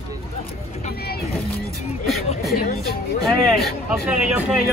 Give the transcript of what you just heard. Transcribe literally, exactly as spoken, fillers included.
Hey, okay, okay.